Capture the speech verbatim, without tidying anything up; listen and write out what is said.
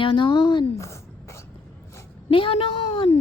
วนอน แมวนอน